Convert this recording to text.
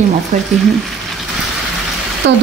Of करती हूँ। तो।